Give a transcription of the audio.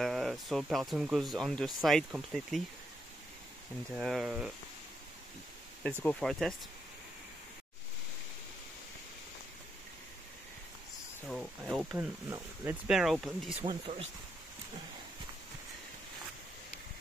So Pelton goes on the side completely. And let's go for a test. So I open, no, let's better open this one first.